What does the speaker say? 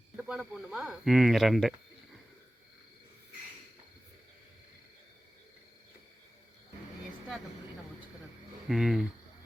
ரெண்டு பானை போடணுமா? ம், ரெண்டு. எக்ஸ்ட்ரா அந்த புள்ளி நம்ம வச்சுக்கிறது. ம்.